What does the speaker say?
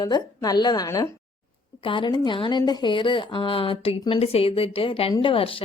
നല്ലതാണ്. കാരണം ഞാൻ എന്റെ ഹെയർ ട്രീറ്റ്മെൻറ്റ് ചെയ്തിട്ട് 2 വർഷം.